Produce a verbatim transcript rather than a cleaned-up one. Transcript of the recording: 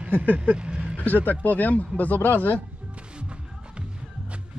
Że tak powiem, bez obrazy.